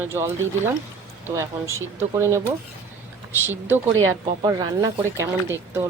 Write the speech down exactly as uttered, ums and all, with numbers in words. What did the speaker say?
জল দিয়ে দিলাম। তো এখন সিদ্ধ করে নেব। সিদ্ধ করে আর প্রপার রান্না করে কেমন দেখতে।